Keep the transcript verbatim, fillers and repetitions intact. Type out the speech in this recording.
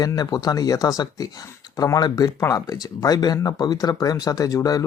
બહેનને પોતાની યથાશક્તિ પ્રમાણે ભેટ પણ આપે છે. ભાઈ બહેનના પવિત્ર પ્રેમ સાથે જોડાયેલું.